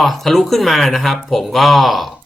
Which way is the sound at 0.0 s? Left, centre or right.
Centre.